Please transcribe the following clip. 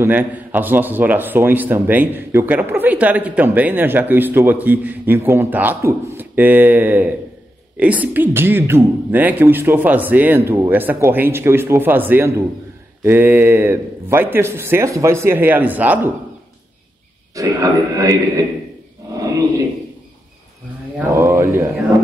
Né, as nossas orações também. Eu quero aproveitar aqui também, né, já que eu estou aqui em contato, esse pedido, né, que eu estou fazendo, essa corrente que eu estou fazendo, vai ter sucesso, vai ser realizado? Olha.